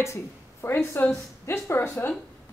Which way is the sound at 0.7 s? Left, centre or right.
Left.